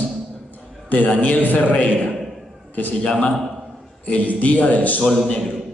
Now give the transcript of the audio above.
De Daniel Ferreira, que se llama El Día del Sol Negro.